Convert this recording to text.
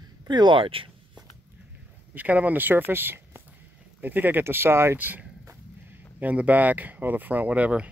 Pretty large. It's kind of on the surface. I think I get the sides and the back or the front, whatever.